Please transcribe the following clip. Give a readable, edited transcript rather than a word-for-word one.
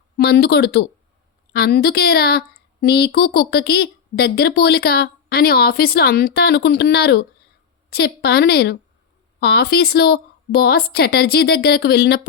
మందు కొడుతూ. అందుకేరా నీకు కుక్కకి దగ్గర పోలిక అని ఆఫీసులో అంతా అనుకుంటున్నారు చెప్పాను నేను. ఆఫీస్లో బాస్ చటర్జీ దగ్గరకు వెళ్ళినప్పుడు.